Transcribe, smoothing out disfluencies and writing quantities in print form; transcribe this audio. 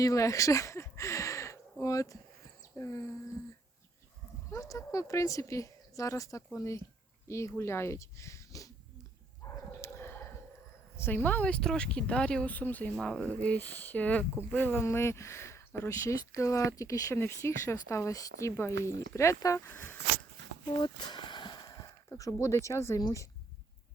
Легше. От. Ну, так, в принципі, зараз так вони і гуляють. Займалась трошки Даріусом, займалась кобилами, розчистила, тільки ще не всіх, ще осталась Тіба і Грета. От. Так що буде час, займусь.